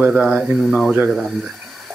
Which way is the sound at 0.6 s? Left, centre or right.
Centre.